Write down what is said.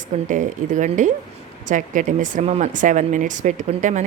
ఇదిగోండి చక్కటి మిశ్రమం 7 మినిట్స్ పెట్టుకుంటే మనకి.